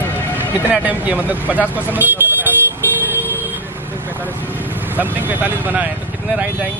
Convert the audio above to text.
कितने अटेम्प्ट किए? मतलब 50 क्वेश्चन में समथिंग 45 बना है, तो कितने राइट जाएंगे?